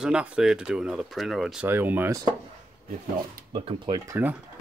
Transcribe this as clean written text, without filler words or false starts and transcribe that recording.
There's enough there to do another printer, I'd say, almost, if not the complete printer.